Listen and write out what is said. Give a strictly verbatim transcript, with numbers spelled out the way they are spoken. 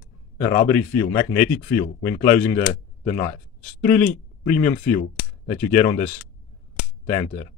A rubbery feel, magnetic feel when closing the, the knife. It's truly premium feel that you get on this tanto.